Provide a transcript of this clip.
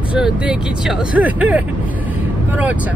Вже деякий час. Коротше.